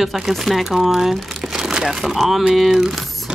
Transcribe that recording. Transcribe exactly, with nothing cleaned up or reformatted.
I can snack on. Got some almonds.